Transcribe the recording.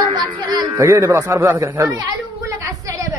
14000. فاجئني بالأسعار بتاعتك الحلوة. عليهم بقول لك على السعر يا باشا.